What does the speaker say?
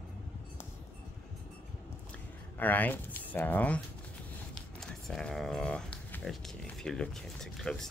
Alright, so okay, if you look at it close.